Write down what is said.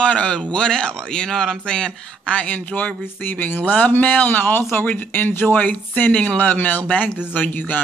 or whatever. You know what I'm saying? I enjoy receiving love mail, and I also enjoy sending love mail back, just so you guys.